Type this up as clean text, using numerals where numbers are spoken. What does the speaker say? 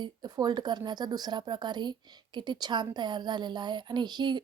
Fold करण्याचा दुसरा प्रकारही किती छान तयार झालेला आहे. आणि ही.